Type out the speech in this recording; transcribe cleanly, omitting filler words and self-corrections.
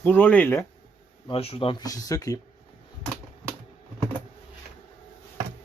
Bu röle ile ben şuradan fişi sökeyim.